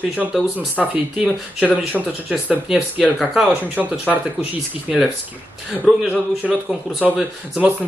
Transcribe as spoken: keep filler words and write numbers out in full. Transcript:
Pięćdziesiąte ósme Stafiej Team, siedemdziesiąte trzecie Stępniewski L K K, osiemdziesiąte czwarte Kusiński Chmielewski. Również odbył się lot konkursowy z mocnym